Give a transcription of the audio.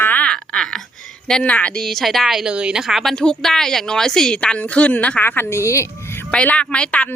แน่นหนาดีใช้ได้เลยนะคะ บรรทุกได้อย่างน้อย 4 ตันขึ้นนะคะคันนี้ไปลากไม้ตัน